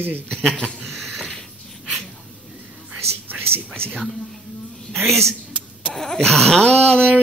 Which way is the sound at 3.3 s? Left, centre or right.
Right.